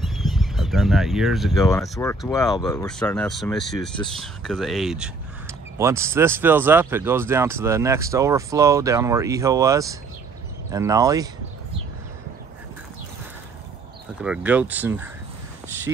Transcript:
I've done that years ago and it's worked well, but we're starting to have some issues just because of age. Once this fills up, it goes down to the next overflow down where Hijo was and Nolly. Look at our goats and sheep.